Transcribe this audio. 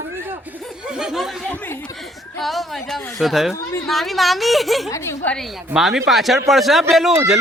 શું થયું? મામી, મામી. મામી પાછળ પડશે હા પેલું. જલ્દી.